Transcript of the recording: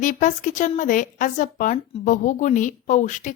दीपास किचनमध्ये आज आपण बहुगुणी पौष्टिक.